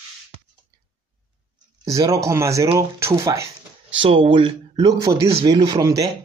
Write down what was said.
0,025. So we'll look for this value from the